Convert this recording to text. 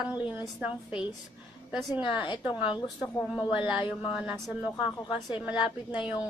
Linis ng face. Kasi nga, ito nga, gusto kong mawala yung mga nasa mukha ko kasi malapit na yung